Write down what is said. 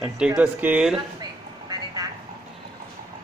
And take the scale.